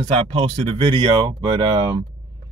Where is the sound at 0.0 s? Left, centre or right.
Right.